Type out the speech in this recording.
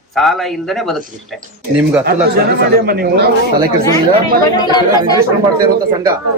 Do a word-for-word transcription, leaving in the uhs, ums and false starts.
ಸಾಲ ಇಲ್ದನೆ ಬದುಕ್ರಿ ಇಷ್ಟೇ. ನಿಮ್ಗೆ ಹತ್ತು ಲಕ್ಷ ಅಂತ ಸಾಲ ತಲೆ ಕೆಡಿಸ್ಕೊಂಡಿಲ್ಲ, ರಿಜಿಸ್ಟರ್ ಮಾಡ್ತಾ ಇರುವಂತ ಸಂಘ.